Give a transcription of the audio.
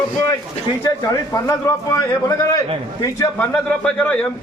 रुपये, 340, 50 रुपये. हे बोला का रे? 350 रुपये करा. एम.